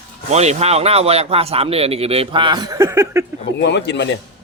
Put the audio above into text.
หมอนี่พาออกหน้าบ่อยากพาสามเนี่ยนี่ก็เลยพา เอาบักม่วงมากินมาเนี่ย